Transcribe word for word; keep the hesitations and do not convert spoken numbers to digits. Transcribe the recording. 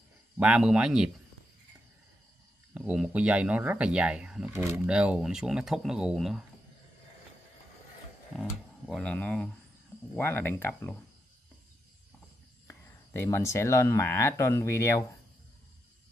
Ba mươi mấy nhịp. Nó gù một cái dây nó rất là dài, nó gù đều, nó xuống nó thúc nó gù nữa. Đó, gọi là nó quá là đẳng cấp luôn. Thì mình sẽ lên mã trên video.